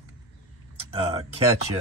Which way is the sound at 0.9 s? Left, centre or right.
Centre.